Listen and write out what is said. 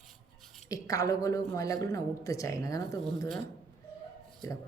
এই কালোগুলো ময়লাগুলো না উঠতে চায় না, জানো তো বন্ধুরা। দেখো।